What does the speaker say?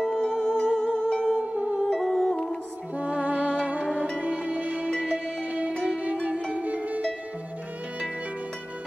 Устами.